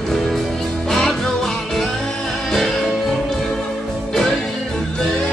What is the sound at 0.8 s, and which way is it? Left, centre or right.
Music, centre.